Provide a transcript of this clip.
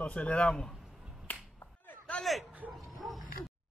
Entonces le damos. ¡Dale!